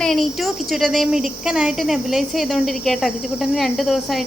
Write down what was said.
എണീറ്റു. കിച്ചുട്ടതേ മിടുക്കനായിട്ട് നെബുലൈസ് ചെയ്തുകൊണ്ടിരിക്കുക കേട്ടോ. കിച്ചുക്കുട്ടന് 2 ദിവസമായിട്ട്.